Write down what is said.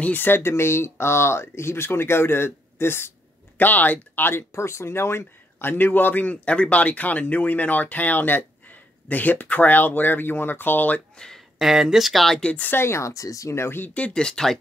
He said to me he was going to go to this guy. I didn't personally know him. I knew of him. Everybody kind of knew him in our town, that the hip crowd, whatever you want to call it. And this guy did seances. You know, he did this type